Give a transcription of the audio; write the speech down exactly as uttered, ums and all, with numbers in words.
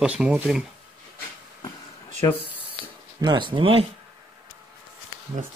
Посмотрим. Сейчас. На, снимай.